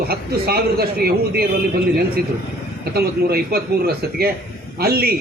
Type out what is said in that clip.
10,000ದಷ್ಟು ಯಹೂದಿಯರಲ್ಲಿ ಬಂದು ನೆಲೆಸಿದ್ರು 1923ರ ಸತಿಗೆ. ಅಲ್ಲಿ.